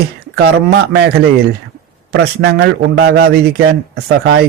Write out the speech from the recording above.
കർമ്മ മേഖലയിൽ പ്രശ്നങ്ങൾ ഉണ്ടാകാതിരിക്കാൻ സഹായിക്കും.